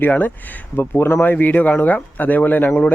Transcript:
ആണ്. അപ്പോൾ പൂർണ്ണമായും വീഡിയോ കാണുക. അതേപോലെ ഞങ്ങളുടെ